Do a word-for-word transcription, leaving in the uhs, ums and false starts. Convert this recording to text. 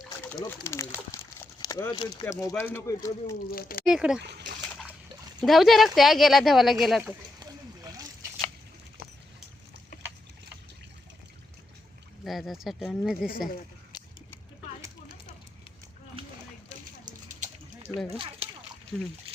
त्या मोबाईल नको इकडं. इकडं धाव जरा, त्या गेला, धावायला गेला तो. दादाचा टर्न दिसा. बघा. हम्म.